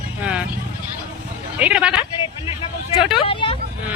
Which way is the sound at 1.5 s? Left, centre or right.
Centre.